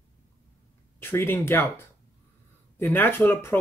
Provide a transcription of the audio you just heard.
Treating gout. The natural approach.